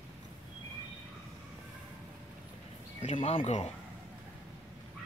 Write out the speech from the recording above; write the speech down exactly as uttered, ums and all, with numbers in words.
Where'd your mom go?